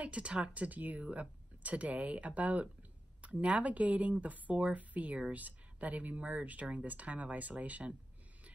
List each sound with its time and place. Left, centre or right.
0.0 s speech: right